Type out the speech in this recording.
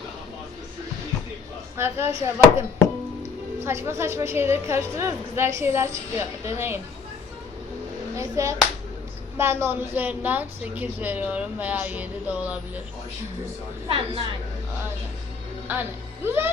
Arkadaşlar bakın. Saçma saçma şeyleri karıştırıyoruz. Güzel şeyler çıkıyor. Deneyin. Neyse. Ben de 10 üzerinden 8 veriyorum veya 7 de olabilir. Ben de aynı. Aynen. Aynen. Güzel.